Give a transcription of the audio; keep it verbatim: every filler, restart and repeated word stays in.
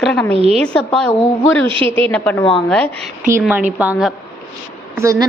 நம்ம ஏசப்பா ஒவ்வொரு விஷயத்தையும் என்ன பண்ணுவாங்க, தீர்மானிப்பாங்க. ஸோ இந்த.